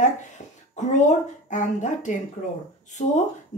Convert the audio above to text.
Lakh, crore and the 10 crore. So